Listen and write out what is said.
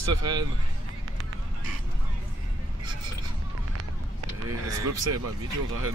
Fan. Ey, jetzt rülpst er in mein Video rein.